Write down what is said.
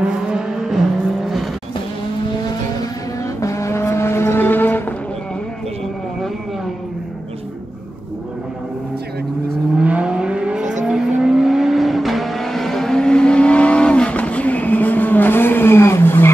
Direct. Ça fait.